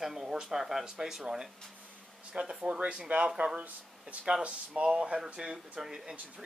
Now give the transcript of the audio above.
10 more horsepower if I had a spacer on it. It's got the Ford Racing valve covers. It's got a small header tube. It's only 1 3/8 inches.